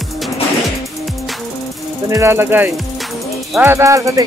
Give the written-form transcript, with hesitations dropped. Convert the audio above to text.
Ito nilalagay. Ah, dahil sa.